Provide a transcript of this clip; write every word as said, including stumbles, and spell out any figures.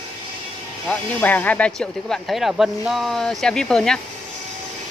Đó, nhưng mà hàng hai ba triệu thì các bạn thấy là vân nó sẽ vi ai pi hơn nhá.